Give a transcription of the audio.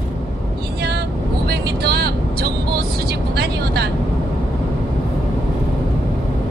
인약 500m 앞 정보 수집 구간이오다.